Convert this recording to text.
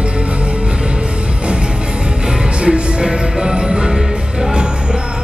To celebrate the